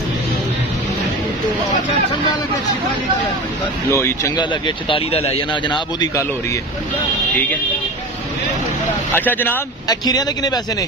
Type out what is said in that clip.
लो जी, चंगा लगे 46 का लै जाना जनाब, ओह्दी गल्ल हो रही है, ठीक है। अच्छा जनाब, खीरियां दे किन्ने पैसे ने?